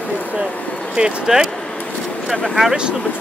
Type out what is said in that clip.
Is here today. Trevor Harris, number